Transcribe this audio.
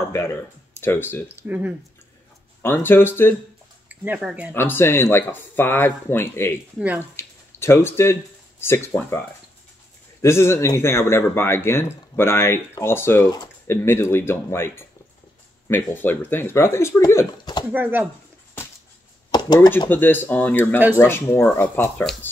Better toasted. Mm-hmm. Untoasted? Never again. I'm saying like a 5.8. No. Toasted, 6.5. This isn't anything I would ever buy again, but I also admittedly don't like maple flavored things, but I think it's pretty good. Very good. Where would you put this on your Mount Toasted. Rushmore of Pop-Tarts?